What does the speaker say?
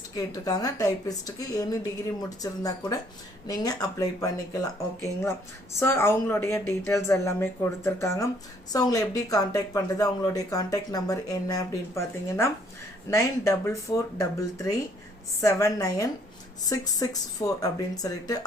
கேட்டிருக்காங்க. டைப்பிஸ்ட்டுக்கு any degree முடிச்சிருந்தா கூட நீங்கள் அப்ளை பண்ணிக்கலாம், ஓகேங்களா? ஸோ அவங்களுடைய டீட்டெயில்ஸ் எல்லாமே கொடுத்துருக்காங்க. ஸோ அவங்கள எப்படி காண்டாக்ட் பண்ணுறது, அவங்களுடைய காண்டாக்ட் நம்பர் என்ன அப்படின்னு பார்த்தீங்கன்னா 9443379664 அப்படின்னு சொல்லிட்டு.